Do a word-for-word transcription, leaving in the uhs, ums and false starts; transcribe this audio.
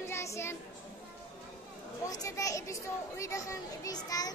Ravshan. Bog'chada idish, uyda ham idish.